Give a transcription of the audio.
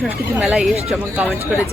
সংস্কৃতি মেলায় এসছো আমাকে কমেন্ট করে।